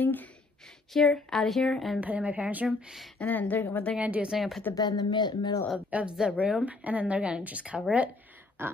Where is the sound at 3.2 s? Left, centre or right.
Left.